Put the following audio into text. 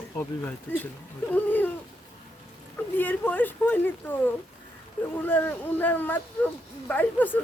অবিবাহিত ছিল। উনি বিয়ের বয়স হয়নি তো, ওনার মাত্র 22 বছর।